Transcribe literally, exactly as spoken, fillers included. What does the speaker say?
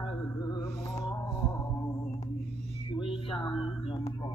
មកជួយចាំខ្ញុំ។